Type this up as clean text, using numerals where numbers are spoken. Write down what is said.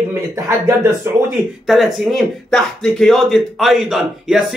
اتحاد جده السعودي 3 سنين تحت قيادة أيضا ياسين.